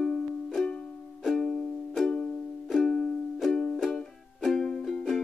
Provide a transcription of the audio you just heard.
(no speech)